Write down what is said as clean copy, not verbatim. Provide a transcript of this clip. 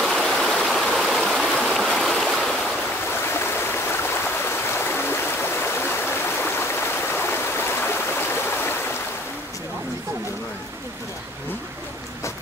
(no speech)